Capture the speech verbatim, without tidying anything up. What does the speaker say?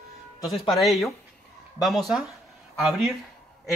Entonces, para ello vamos a abrir.